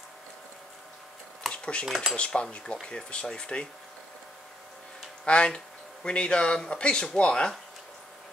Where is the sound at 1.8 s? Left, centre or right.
Centre.